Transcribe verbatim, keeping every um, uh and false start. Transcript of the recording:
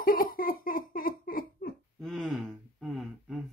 Mm, mm, mm.